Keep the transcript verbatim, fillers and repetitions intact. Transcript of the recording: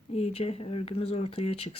İyice örgümüz ortaya çıksın.